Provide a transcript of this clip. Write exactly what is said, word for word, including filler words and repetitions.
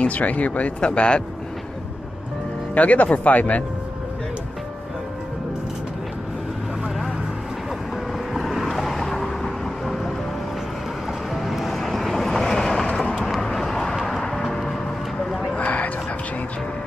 Right here, but it's not bad. Yeah, I'll get that for five, man. I don't have change.